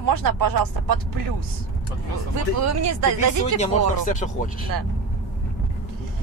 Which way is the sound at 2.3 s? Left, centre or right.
Right.